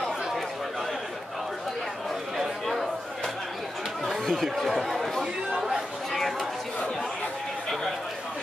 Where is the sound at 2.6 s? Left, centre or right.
Centre.